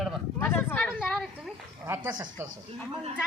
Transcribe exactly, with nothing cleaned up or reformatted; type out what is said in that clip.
तसंच काढून देणार आहे तुम्ही? हा, तसंच तसंच. मग.